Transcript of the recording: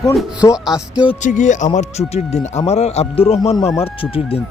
So আজকে হচ্ছে গিয়ে আমার ছুটির দিন, আমার আর আব্দুর রহমান মামার ছুটির দিন।